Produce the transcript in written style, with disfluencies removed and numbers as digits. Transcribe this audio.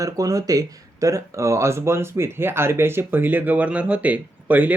कोण होते? तर ऑसबॉर्न स्मिथ हे RBIचे पहिले गव्हर्नर होते. पहिले.